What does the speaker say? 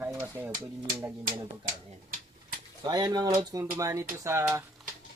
Iwas kayo, pwede nyo lagyan dyan ng pagkain. Ayan. So ayan mga lods, kung dumaan ito sa